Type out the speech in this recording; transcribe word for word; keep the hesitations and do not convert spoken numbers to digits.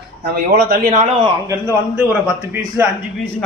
நம்ம எவ்வளோ தள்ளினாலும் அங்கேருந்து வந்து ஒரு பத்து பீஸு அஞ்சு பீஸு.